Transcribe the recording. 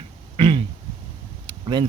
When.